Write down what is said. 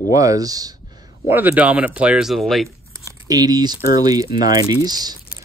Was one of the dominant players of the late 80s, early 90s.